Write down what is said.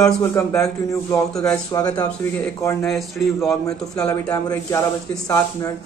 Welcome back to new vlog. तो guys स्वागत है आप सभी के एक और नए स्टडी व्लॉग में। तो फिलहाल अभी टाइम हो रहा है 11:07।